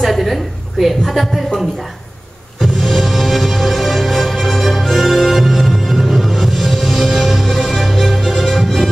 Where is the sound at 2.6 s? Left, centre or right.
Centre.